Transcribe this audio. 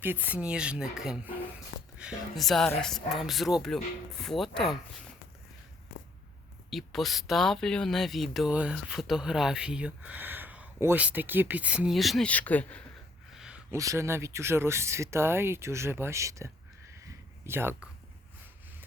Підсніжники. Зараз вам зроблю фото і поставлю на відео фотографію. Ось такі підсніжнички. Уже навіть уже розцвітають, уже бачите, як.